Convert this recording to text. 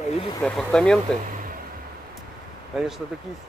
Элитные апартаменты. Конечно, такие.